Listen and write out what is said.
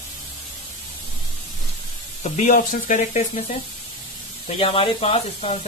तो B option correct है इसमें से। तो ये हमारे पास इसका आंसर।